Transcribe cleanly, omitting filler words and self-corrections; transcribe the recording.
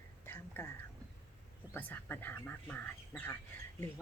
ท่ามกลาง อุปสรรคปัญหามากมายนะคะหรือ